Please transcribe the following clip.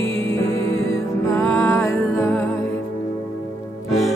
My life.